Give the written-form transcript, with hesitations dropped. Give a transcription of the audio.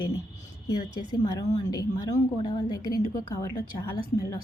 ఇది వచ్చేసి మరం అండి. మరం కూడా వాళ్ళ దగ్గర ఎందుకో కవర్లో చాలా స్మెల్.